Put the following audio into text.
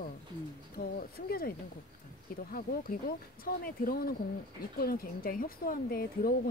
더 숨겨져 있는 것 같기도 하고, 그리고 처음에 들어오는 입구는 굉장히 협소한데 들어오고.